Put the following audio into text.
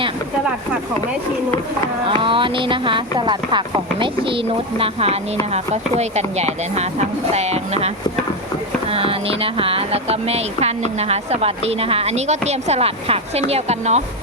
สลัดผักของแม่ชีนุชค่ะ อ๋อ นี่นะคะ สลัดผักของแม่ชีนุชนะคะ นี่นะคะ ก็ช่วยกันใหญ่เลยนะคะ ทั้งแตงนะคะ นี่นะคะ แล้วก็แม่อีกท่านหนึ่งนะคะ สวัสดีนะคะ อันนี้ก็เตรียมสลัดผักเช่นเดียวกันเนาะ